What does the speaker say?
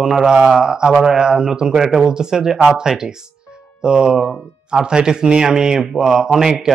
ওনারা আবার নতুন করে একটা বলতেছে যে আর্থ্রাইটিস। তো আর্থ্রাইটিস নিয়ে আমি অনেক